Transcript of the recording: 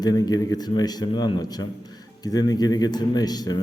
Gideni geri getirme işlemini anlatacağım. Gideni geri getirme işlemi.